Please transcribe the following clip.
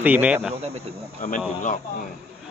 4 เมตรนะ ยกได้ไม่ถึงหรอก เออไม่ถึงหรอก